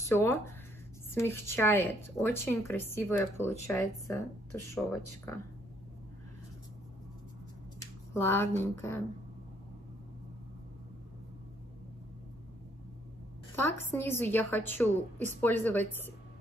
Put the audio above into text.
Все смягчает. Очень красивая получается тушевочка. Плавненькая. Так, снизу я хочу использовать